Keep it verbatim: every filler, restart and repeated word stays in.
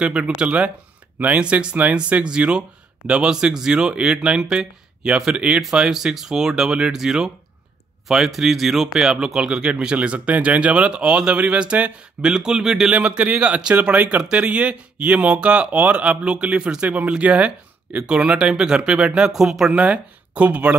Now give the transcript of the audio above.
Paid group चल रहा है nine six nine six zero double six zero eight nine पे या फिर eight five six four double eight zero five three zero पे आप लोग कॉल करके एडमिशन ले सकते हैं। जय हिंद, जय Bharat, all the very best है। बिल्कुल भी डिले मत करिएगा, अच्छे से पढ़ाई करते रहिए। ये मौका और आप लोग के लिए फिर से एक बार मिल गया है। कोरोना टाइम पे घर पे बैठना है, खूब पढ़ना है, खूब पढ़।